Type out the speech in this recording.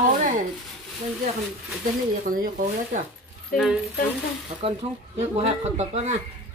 Con thông, cái của hai con tập con nè.